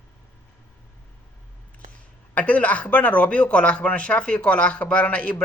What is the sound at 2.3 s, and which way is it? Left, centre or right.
A man's voice, left.